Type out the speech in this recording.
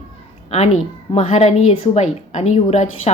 आणि महाराणी येसुबाई आणि युवराज.